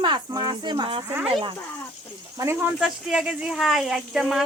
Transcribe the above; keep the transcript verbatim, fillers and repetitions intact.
মাছ মাছে মাছ। মাছের মেলা, মানে পঞ্চাশ টাকা কেজি হাই একটা মাছ।